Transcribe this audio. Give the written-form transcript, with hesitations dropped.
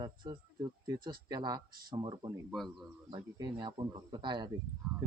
त्याचंच त्याला समर्पण आहे. बस बस बस. बाकी काही नाही. आपण फक्त काय आहे.